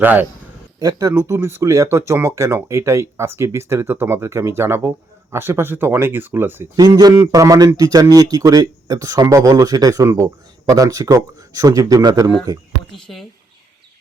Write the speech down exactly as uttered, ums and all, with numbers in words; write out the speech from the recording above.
রায়। একটা নতুন স্কুলে এত চমক কেন, এটাই আজকে বিস্তারিত তোমাদেরকে আমি জানাবো। আশেপাশে তো অনেক স্কুল আছে, তিনজন পার্মানেন্ট টিচার নিয়ে কি করে এত সম্ভব হলো সেটাই শুনবো প্রধান শিক্ষক সঞ্জীব দেবনাথের মুখে। পঁচিশে।